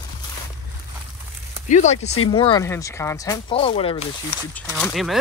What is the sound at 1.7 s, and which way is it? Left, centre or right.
Speech, left.